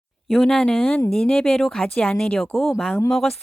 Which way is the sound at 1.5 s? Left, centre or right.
Centre.